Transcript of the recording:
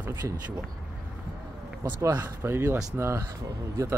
Вообще ничего. Москва появилась на где-то.